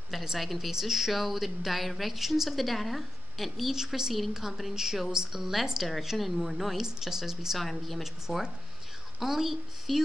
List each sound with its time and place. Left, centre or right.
0.1 s speech: centre
3.7 s speech: centre
7.5 s speech: centre